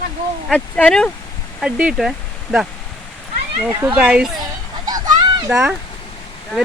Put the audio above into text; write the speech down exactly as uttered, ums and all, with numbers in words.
അനു അടി കിട്ടുവേ. ഇതാ നോക്കൂ ഗൈസ്, ഇതാ.